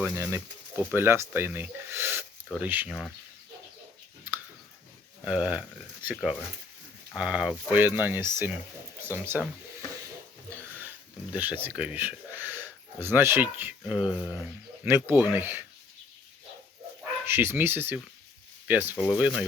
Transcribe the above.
Не попеляста і не коричнева. Цікаве. А в поєднанні з цим самцем буде ще цікавіше. Значить, неповних 6 місяців, 5,5.